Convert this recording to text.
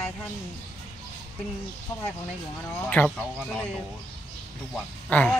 ท่านเป็นพ่อพายของในหลวงอะเนาะ ครับ เขาก็นอนดูทุกวัน อ่า